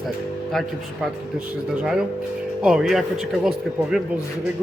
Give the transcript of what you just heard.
Takie przypadki też się zdarzają. O, i jako ciekawostkę powiem, bo z reguły